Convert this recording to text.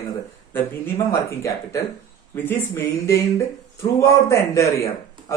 The minimum working capital which is maintained throughout the entire year.